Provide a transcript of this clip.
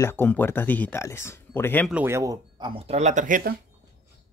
Las compuertas digitales. Por ejemplo, voy a mostrar la tarjeta.